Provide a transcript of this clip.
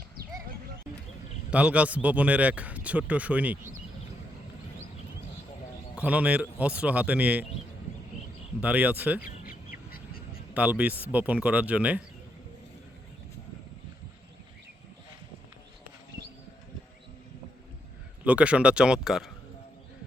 তালগাছ বপনের এক ছোট্ট সৈনিক খননের অস্ত্র হাতে নিয়ে দাঁড়িয়ে আছে তালবীজ বপন করার জন্যে। লোকেশনটা চমৎকার।